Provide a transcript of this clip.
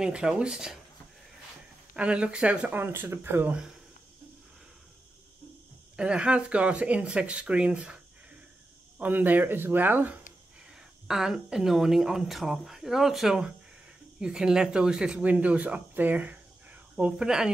Enclosed, and it looks out onto the pool. And it has got insect screens on there as well, and an awning on top. It also, you can let those little windows up there open, and